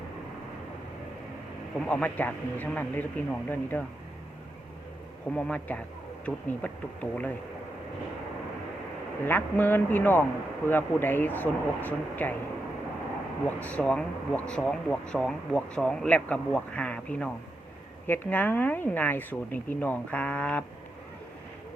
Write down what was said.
ผมเอามาจากนี่ทั้งนั้นเลยเด้อพี่น้องเด้อนี่เด้อ ผมเอามาจากจุดนี้เบิดทุกตัวเลย หลักหมื่นพี่น้อง เพื่อผู้ใดสนอกสนใจ บวก 2 บวก 2 บวก 2 บวก 2 แล้วก็บวก 5 พี่น้อง เฮ็ดง่ายง่ายสูตรนี้พี่น้องครับ